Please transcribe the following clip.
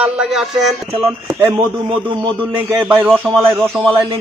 লাগে আসেন। চলন এই মধু মধু মধুর লিঙ্ক, এই ভাই রসমালাই রসমালাই লিঙ্ক।